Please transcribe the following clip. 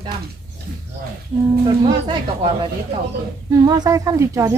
ดำรถมอไซค์ก็ออกแล้วเด้เก่า มอไซค์คันที่จอด